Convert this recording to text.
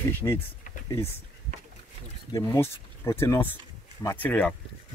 Fish needs is the most proteinous material.